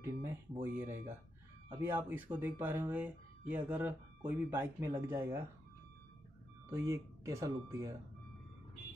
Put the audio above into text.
में वो ये रहेगा। अभी आप इसको देख पा रहे होंगे, ये अगर कोई भी बाइक में लग जाएगा तो ये कैसा लुक दिखेगा।